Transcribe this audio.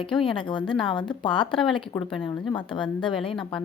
வரைக்கும் எனக்கு வந்து நான் வந்து பாத்திரம் விளக்கி கொடுப்பேனே ஒழிஞ்சு மற்ற எந்த வேலையும் நான் பண்ண.